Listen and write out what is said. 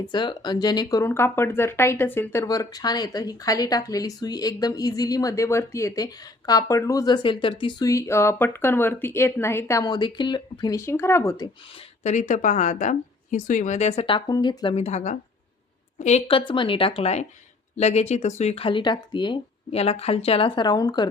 जेणेकरून कापड जर टाईट असेल तर वर्क छान येतं. ही खाली टाकलेली सुई एकदम इझिलीमध्ये वरती येते. कापड लूज असेल तर ती सुई पटकन वरती येत नाही, त्यामुळे देखील फिनिशिंग खराब होते. तर इथं पहा, आता ही सुईमध्ये असं टाकून घेतलं मी धागा, एकच मणी टाकलाय. लगेच इथं सुई खाली टाकतीये, याला खालच्याला असं राऊंड करते.